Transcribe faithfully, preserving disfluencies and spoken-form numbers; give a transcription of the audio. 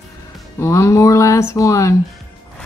One more last one.